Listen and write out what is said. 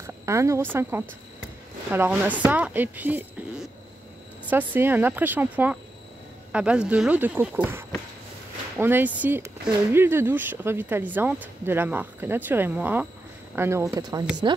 à 1,50 €. Alors on a ça et puis ça c'est un après-shampoing à base de l'eau de coco. On a ici l'huile de douche revitalisante de la marque Nature et Moi, 1,99 €.